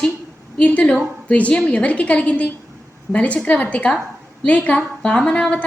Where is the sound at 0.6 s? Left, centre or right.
Centre.